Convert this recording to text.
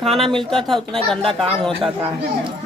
खाना मिलता था, उतना गंदा काम होता था।